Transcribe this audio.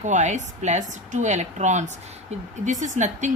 Requires plus 2 electrons. This is nothing.